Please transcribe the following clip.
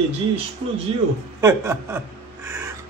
Explodiu.